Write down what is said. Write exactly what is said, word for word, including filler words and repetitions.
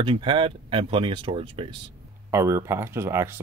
Charging pad and plenty of storage space. Our rear passengers have access to